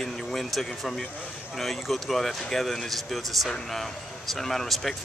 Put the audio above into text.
Your wind taken from you. You go through all that together, and it just builds a certain amount of respect.